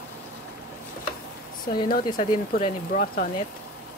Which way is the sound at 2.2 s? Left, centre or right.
Left.